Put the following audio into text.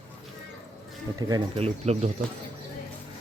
या ठिकाणी आपल्याला उपलब्ध होतात.